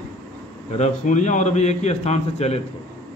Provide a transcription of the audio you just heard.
रबसुनिया और अभी एक ही स्थान से चले थे।